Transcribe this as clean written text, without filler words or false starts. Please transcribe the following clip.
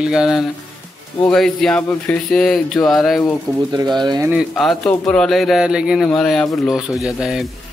का आ रहा है वो गाइस यहाँ पर फिर से जो आ रहा है वो कबूतर का आ रहा है, यानी आ तो ऊपर वाला ही रहा है, लेकिन हमारा यहाँ पर लॉस हो जाता है।